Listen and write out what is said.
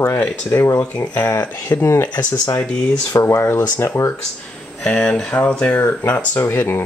Right, today we're looking at hidden SSIDs for wireless networks and how they're not so hidden.